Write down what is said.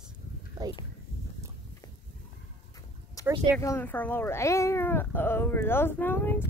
Like, first they're coming from over there, over those mountains.